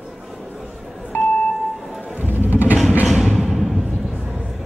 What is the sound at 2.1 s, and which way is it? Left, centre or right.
Music, right.